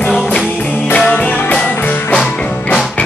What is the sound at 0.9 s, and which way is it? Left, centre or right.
Music, left.